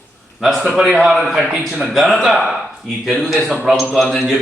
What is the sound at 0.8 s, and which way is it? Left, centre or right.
A man's voice, centre.